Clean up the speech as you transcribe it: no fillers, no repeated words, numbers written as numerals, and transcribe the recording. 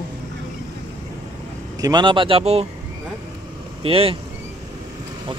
Gimana Pak Capo? Piye?